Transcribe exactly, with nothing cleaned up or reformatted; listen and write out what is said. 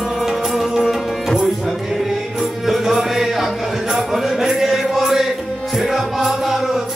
বৈশাখের রুদ্র ঝড়ে আকাশ যখন ভেঙে পড়ে, ছেঁড়া পাতার।